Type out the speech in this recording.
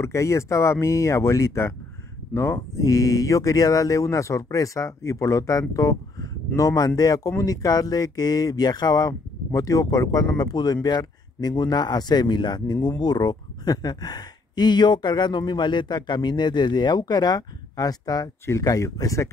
Porque ahí estaba mi abuelita, ¿no? Y yo quería darle una sorpresa y por lo tanto no mandé a comunicarle que viajaba, motivo por el cual no me pudo enviar ninguna acémila, ningún burro. Y yo cargando mi maleta caminé desde Aucará hasta Chilcayo.